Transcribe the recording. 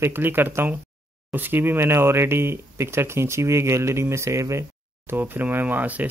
पे क्लिक करता हूँ। उसकी भी मैंने ऑलरेडी पिक्चर खींची हुई है, गैलरी में सेव है, तो फिर मैं वहाँ से।